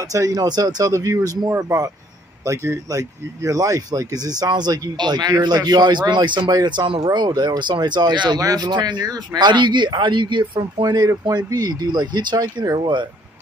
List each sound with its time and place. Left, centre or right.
0.0 s speech: right
0.9 s speech: right
6.0 s speech: right
8.4 s speech: right
8.6 s speech: right
10.8 s speech: right
12.8 s speech: right